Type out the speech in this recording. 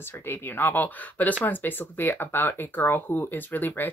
Is her debut novel, but this one's basically about a girl who is really rich.